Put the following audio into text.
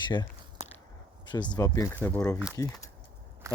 Się przez dwa piękne borowiki.